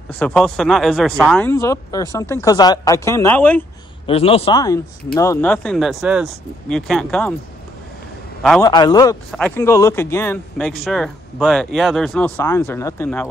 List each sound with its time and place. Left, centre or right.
0.1 s speech: centre
4.0 s speech: centre
8.4 s a man's voice: centre
8.6 s speech: centre